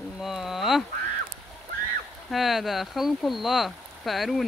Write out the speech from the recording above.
الله، هذا خلق الله، فأروني.